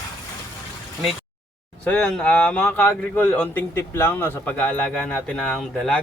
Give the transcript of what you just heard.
So yun, mga ka-agricol, onting tip lang, no, sa pag-aalaga natin ng dalaga.